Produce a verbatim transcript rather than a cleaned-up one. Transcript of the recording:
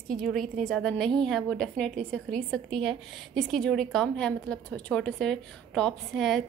की ज्वेलरी इतनी ज़्यादा नहीं है वो डेफिनेटली इसे ख़रीद सकती है। जिसकी ज्वेलरी कम है, मतलब छोटे से टॉप्स हैं।